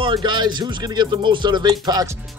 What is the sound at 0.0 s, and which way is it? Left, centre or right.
Speech, centre.